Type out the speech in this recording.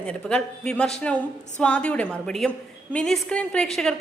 തെരഞ്ഞെടുപ്പുകൾ, വിമർശനവും സ്വാതിയുടെ മറുപടിയും. മിനി സ്ക്രീൻ പ്രേക്ഷകർക്ക്.